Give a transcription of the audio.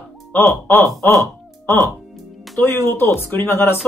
あ、あ、あ、あという音を作りながら。